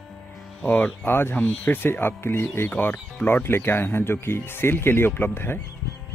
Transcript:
और आज हम फिर से आपके लिए एक और प्लॉट लेके आए हैं जो कि सेल के लिए उपलब्ध है।